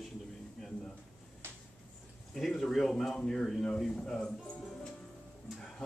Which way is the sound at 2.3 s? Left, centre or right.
Centre.